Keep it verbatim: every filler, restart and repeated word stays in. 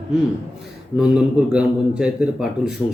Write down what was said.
হুম নন্দনপুর গ্রাম পঞ্চায়েতের পাটুল।